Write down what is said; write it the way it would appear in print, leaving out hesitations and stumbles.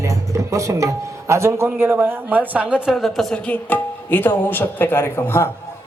बसून घ्या. अजून कोण गेलं बाया? मला सांगत चला दत्ता सर की इथं होऊ शकते कार्यक्रम. हा.